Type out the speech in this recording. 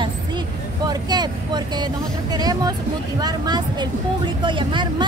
Sí, ¿por qué? Porque nosotros queremos motivar más el público, llamar más.